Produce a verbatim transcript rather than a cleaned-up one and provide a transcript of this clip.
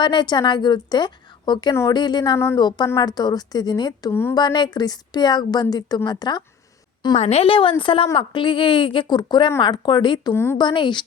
ಚೆನ್ನಾಗಿರುತ್ತೆ. ಓಕೆ, ನೋಡಿ ಇಲ್ಲಿ ನಾನೊಂದು ಓಪನ್ ಮಾಡಿ ತೋರಿಸ್ತಿದ್ದೀನಿ. ತುಂಬಾ ಕ್ರಿಸ್ಪಿಯಾಗಿ ಬಂದಿತ್ತು ಮಾತ್ರ. ಮನೇಲೇ ಒಂದು ಸಲ ಮಕ್ಕಳಿಗೆ ಹೀಗೆ ಕುರ್ಕುರೆ ಮಾಡಿಕೊಡಿ, ತುಂಬಾ ಇಷ್ಟ.